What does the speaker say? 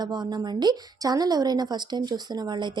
బాగున్నామండి. ఛానల్ ఎవరైనా first time చూస్తున్న వాళ్ళైతే